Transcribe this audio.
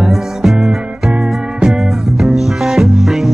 Should think.